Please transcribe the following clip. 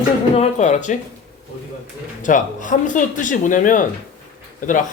천천히 설명할 거야, 알았지? 어디 갔지? 자, 함수 뜻이 뭐냐면 얘들아.